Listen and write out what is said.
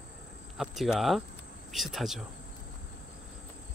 앞뒤가 비슷하죠.